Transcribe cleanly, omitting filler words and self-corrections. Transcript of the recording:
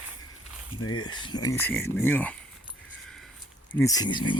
No jest, no nic się nie zmieniło. Nic się nie zmieniło.